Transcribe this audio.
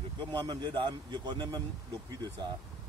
Que moi-même, je connais même le prix de ça.